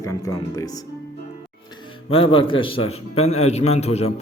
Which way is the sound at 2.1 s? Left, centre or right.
Left.